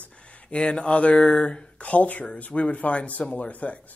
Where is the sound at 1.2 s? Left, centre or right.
Left.